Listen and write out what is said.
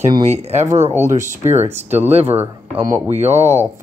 Can we ever older spirits deliver on what we all